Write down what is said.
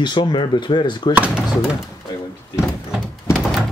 Somewhere, but where is the question? So yeah. I want to take it.